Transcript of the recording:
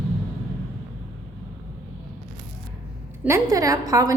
ನಂತರ ಪಾವನಿ.